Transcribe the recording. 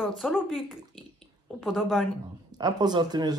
Co lubi, upodobań. A poza tym,